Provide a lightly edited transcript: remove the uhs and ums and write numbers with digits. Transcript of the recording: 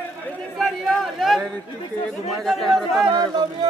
अरे ऋतिक ये घुमाएगा कैमरा तब मेरे को।